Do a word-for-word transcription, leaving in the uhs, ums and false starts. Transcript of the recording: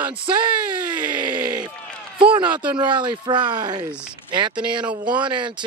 Safe! Four nothing Riley Fries. Anthony in a one and two.